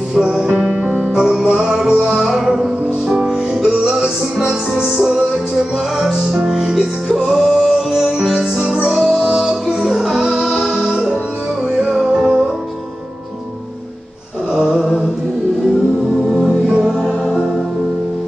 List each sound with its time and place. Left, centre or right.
0.1 s music: centre
2.2 s music: centre
3.2 s music: centre
8.3 s music: centre
12.1 s music: centre
14.5 s a sound: centre
16.3 s music: centre